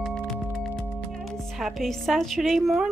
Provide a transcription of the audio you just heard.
Guys, happy Saturday morning.